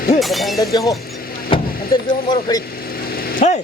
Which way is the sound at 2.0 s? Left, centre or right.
Left.